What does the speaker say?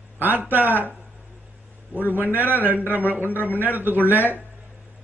பார்த்தா ஒரு மணி நேரம் 1.5 மணி நேரத்துக்குள்ள.